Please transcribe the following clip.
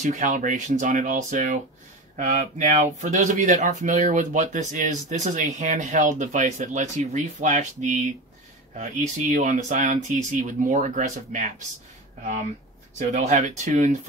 Two calibrations on it also. Now, for those of you that aren't familiar with what this is, this is a handheld device that lets you reflash the ECU on the Scion TC with more aggressive maps. So they'll have it tuned.